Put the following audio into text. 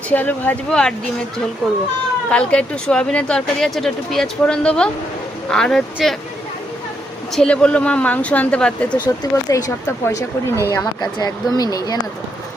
আলু ভাজবো আর ডিমের ঝোল করবো। কালকে একটু সোয়াবিনের তরকারি আছে, ওটা একটু পেঁয়াজ ফোড়ন দেবো। আর হচ্ছে ছেলে বললো মা মাংস আনতে পারতে, তো সত্যি বলতে এই সপ্তাহ পয়সা কড়ি নেই আমার কাছে, একদমই নেই জানো তো।